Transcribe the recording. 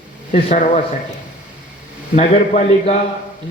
हे सर्वांसाठी. नगरपालिका.